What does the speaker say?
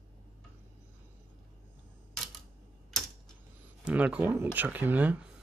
No corner, we'll chuck him there.